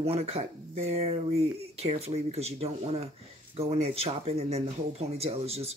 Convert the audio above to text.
Want to cut very carefully because you don't want to go in there chopping and then the whole ponytail is just